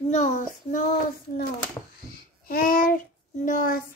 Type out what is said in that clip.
Nose, nose, nose. Hair, nose.